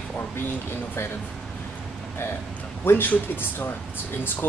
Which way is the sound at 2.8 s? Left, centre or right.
Left.